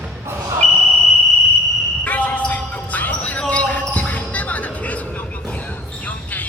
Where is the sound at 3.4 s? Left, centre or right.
Centre.